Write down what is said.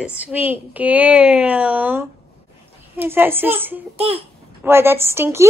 Sweet girl. Is that Sissy? What, that's stinky?